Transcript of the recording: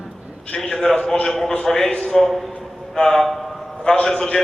Przyjmijcie teraz Boże błogosławieństwo na wasze codzienne.